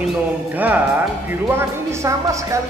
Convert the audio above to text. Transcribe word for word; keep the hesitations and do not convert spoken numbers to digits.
Minum, dan di ruangan ini sama sekali.